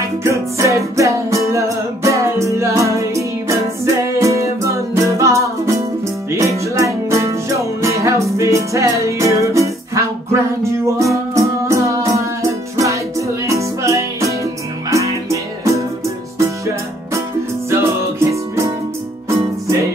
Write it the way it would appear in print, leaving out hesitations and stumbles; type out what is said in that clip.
I could say Bella, Bella, even say wunderbar. Each language only helps me tell you how grand you are. I've tried to explain my merest share. So kiss me, say.